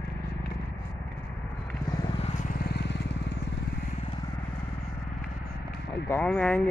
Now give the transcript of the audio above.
और गांव में आएंगे।